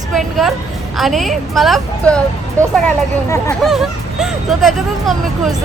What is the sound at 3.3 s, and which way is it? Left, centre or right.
Speech, centre.